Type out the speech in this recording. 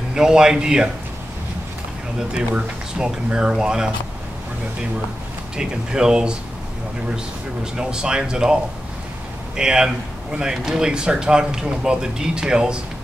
No idea, that they were smoking marijuana or that they were taking pills. There was no signs at all. And when I really start talking to them about the details,